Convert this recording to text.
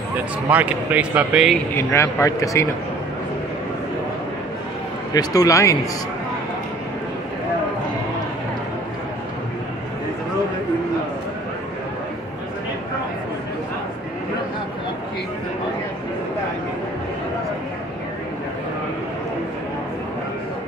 That's Marketplace Buffet in Rampart Casino. There's two lines.